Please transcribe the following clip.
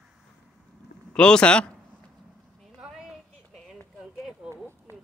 Close hả? Mẹ nói mẹ cần cái hũ.